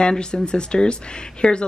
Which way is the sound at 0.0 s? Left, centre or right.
Centre.